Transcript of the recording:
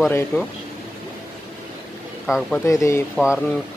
Rate. కాకపోతే ఇది foreign.